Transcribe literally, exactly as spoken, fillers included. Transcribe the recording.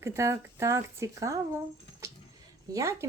Так, так, цікаво. Як.